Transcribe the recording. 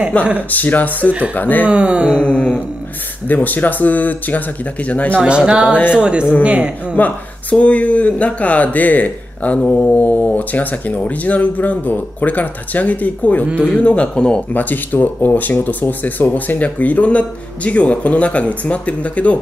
まあ、しらすとかね、でもしらす茅ヶ崎だけじゃないしなとかね。そうですね。まあ、そういう中で、茅ヶ崎のオリジナルブランドをこれから立ち上げていこうよというのが、この町人仕事創生総合戦略、いろんな事業がこの中に詰まってるんだけど。